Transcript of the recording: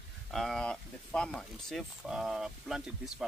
The farmer himself planted this.